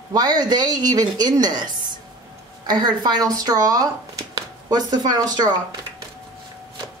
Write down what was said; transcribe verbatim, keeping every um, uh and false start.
Why are they even in this? I heard final straw. What's the final straw?